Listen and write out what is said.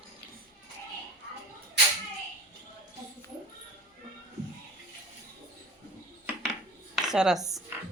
સરસ.